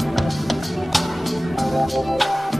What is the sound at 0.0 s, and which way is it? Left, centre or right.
Music, centre.